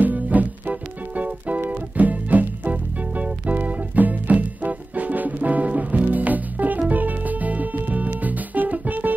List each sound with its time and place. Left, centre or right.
0.0 s music: right